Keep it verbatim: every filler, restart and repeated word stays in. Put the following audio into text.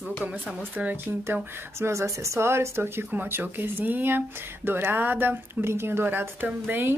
Vou começar mostrando aqui, então, os meus acessórios. Tô aqui com uma chokerzinha dourada, um brinquinho dourado também.